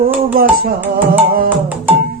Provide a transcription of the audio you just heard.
ভালোবাসা।